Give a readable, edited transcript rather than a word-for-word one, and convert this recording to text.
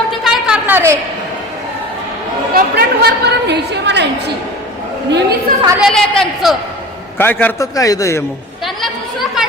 ते काय करणार आहे? कंप्लेंट वरपर्यंत न्यायची मला यांची. नेहमीच झालेलं आहे त्यांचं. काय करतात काय इथं हे मग? त्यांना दुसरं काय?